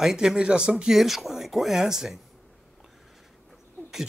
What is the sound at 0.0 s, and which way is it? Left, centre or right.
Speech, centre.